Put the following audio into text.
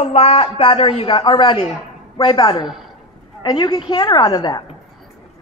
A lot better, you got already. Way better. And you can canter out of that.